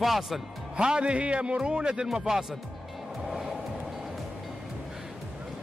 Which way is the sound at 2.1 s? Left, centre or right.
Centre.